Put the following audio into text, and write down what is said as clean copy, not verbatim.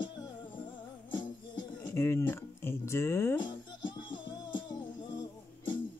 Une et deux.